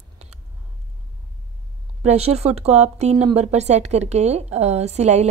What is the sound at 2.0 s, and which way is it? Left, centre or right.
Speech, right.